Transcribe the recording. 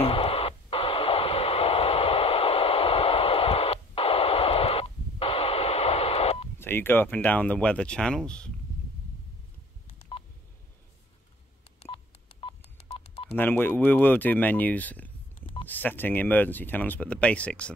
So you go up and down the weather channels. And then we will do menus setting emergency channels, but the basics are